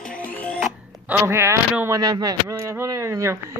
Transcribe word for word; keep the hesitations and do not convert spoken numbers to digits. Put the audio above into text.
Okay, I don't know what that's like. Really, that's what I do.